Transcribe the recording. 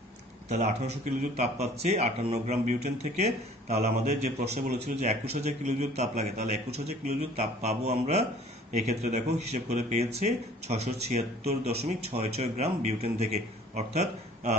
তাহলে 1800 কিলোজুল তাপ পাচ্ছি 58 গ্রাম বিউটেন থেকে। তাহলে আমাদের যে প্রশ্ন বলেছিল যে 21,000 কিলোজুল তাপ লাগে, তাহলে 21,000 কিলোজুল তাপ পাবো আমরা। এক্ষেত্রে দেখো হিসেব করে পেয়েছি 676.66 গ্রাম বিউটেন থেকে, অর্থাৎ।